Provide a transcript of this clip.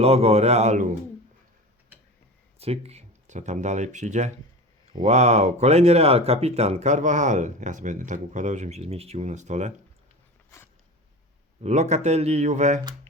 Logo Realu. Cyk, co tam dalej przyjdzie? Wow, kolejny Real, kapitan Carvajal. Ja sobie tak układał, żebym się zmieścił na stole. Locatelli, Juve.